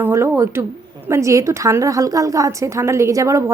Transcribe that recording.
হলো। ও একটু মানে যেহেতু ঠান্ডা হালকা হালকা আছে, ঠান্ডা লেগে যাবারও ভয়।